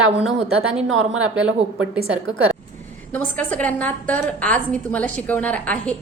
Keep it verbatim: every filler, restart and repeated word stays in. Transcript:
लावणं होतात आणि नॉर्मल आपल्याला हुकपट्टीसारखं करा. नमस्कार सगळ्यांना. तर आज मी तुम्हाला शिकवणार आहे.